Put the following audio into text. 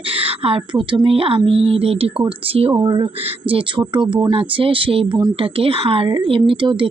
আর প্রথমেই আমি রেডি করছি ওর যে ছোট বোন আছে সেই বোনটাকে। আর এমনিতেও।